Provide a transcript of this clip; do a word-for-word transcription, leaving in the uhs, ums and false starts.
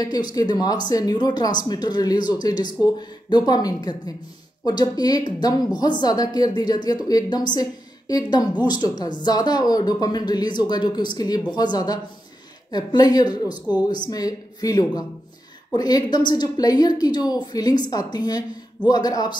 कि उसके दिमाग से न्यूरोट्रांसमीटर रिलीज़ होते हैं जिसको डोपामीन कहते हैं। और जब एकदम बहुत ज़्यादा केयर दी जाती है तो एकदम से एकदम बूस्ट होता है, ज़्यादा डोपामिन रिलीज़ होगा जो कि उसके लिए बहुत ज़्यादा प्लेजर उसको इसमें फील होगा। और एकदम से जो प्लेजर की जो फीलिंग्स आती हैं वो अगर आप।